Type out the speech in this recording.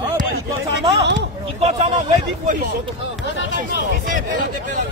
Oh, but he called time out. He called time out way before he.